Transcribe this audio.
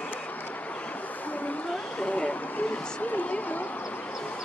Hi there. Good to see you.